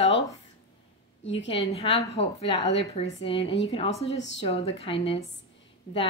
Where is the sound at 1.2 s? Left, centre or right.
Left.